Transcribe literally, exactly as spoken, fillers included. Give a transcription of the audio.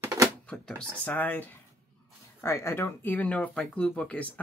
Put those aside. All right, I don't even know if my glue book is